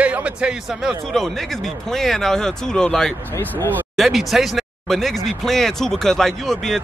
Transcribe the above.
Hey, I'm gonna tell you something else too though. Niggas be playing out here too though. Like they be chasing that, but niggas be playing too because like you would be in.